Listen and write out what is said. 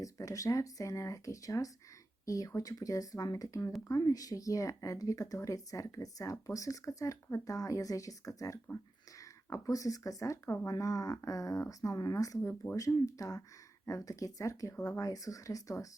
Збереже в цей нелегкий час. І хочу поділитися з вами такими думками, що є дві категорії церкви: це апостольська церква та язичницька церква. Апостольська церква, вона основана на Слові Божому, та в такій церкві голова Ісус Христос.